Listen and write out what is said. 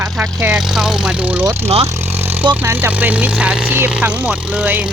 ถ้าแค่เข้ามาดูรถเนาะ พวกนั้นจะเป็นมิจฉาชีพทั้งหมดเลย